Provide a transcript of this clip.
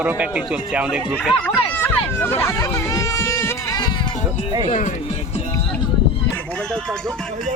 Practice চলছে আমাদের গ্রুপে।